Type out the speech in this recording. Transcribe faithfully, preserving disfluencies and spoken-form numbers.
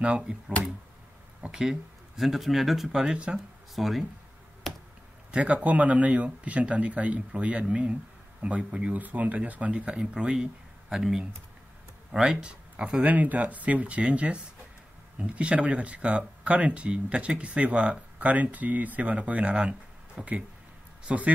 Now employee. Okay, then nitatumia dot operator, sorry, nitaweka koma namna hiyo, kisha nitaandika hii employee admin ambayo ipo juu. So nita just kuandika employee admin, right? After then nita save changes, kisha nitakuja katika current, nitacheki server, current server nitakuwa ina run. Okay, so save.